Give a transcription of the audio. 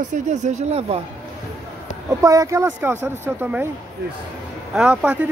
Vocês desejam levar. Opa, e aquelas calças é do seu também? Isso. A partir de